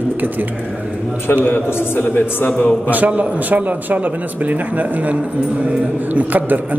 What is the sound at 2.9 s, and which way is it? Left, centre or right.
A man's voice, right.